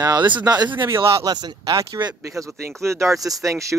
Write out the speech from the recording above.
Now this is gonna be a lot less than accurate because with the included darts, this thing shoots.